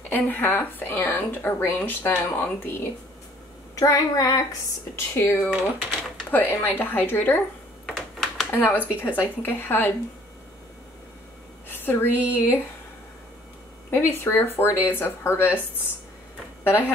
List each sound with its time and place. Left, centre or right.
0.1 s speech: left
3.7 s speech: left
5.5 s typing: centre
6.3 s speech: left
7.8 s computer keyboard: centre
8.5 s speech: left
11.7 s a sound: left
13.8 s speech: left